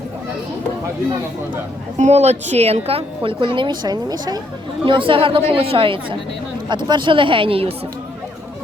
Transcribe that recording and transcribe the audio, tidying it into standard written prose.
Молодчинка. Коль, Коль, не мішай, не мішай. У нього все гарно виходить. А тепер ще легені, Юсип.